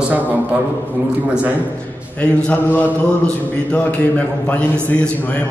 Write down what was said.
Juan Pablo, un último mensaje. Hey, un saludo a todos, los invito a que me acompañen este 19 de